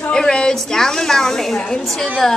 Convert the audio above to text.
Erodes down the mountain and into the